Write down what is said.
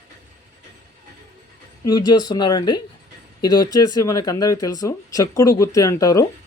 Use చేస్తున్నారండి. ఇది వచ్చేసి మనకి అందరికీ తెలుసు, చెక్కుడు గుత్తి అంటారు.